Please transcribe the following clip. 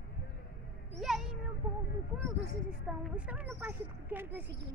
E aí, meu povo, como vocês estão? Estamos no Parque Pequeno Pêssego.